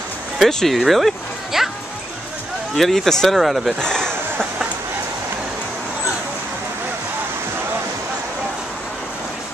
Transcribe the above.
Fishy, really? Yeah. You gotta eat the center out of it.